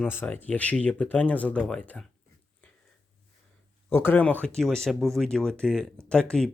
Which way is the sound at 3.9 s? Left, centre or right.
Left.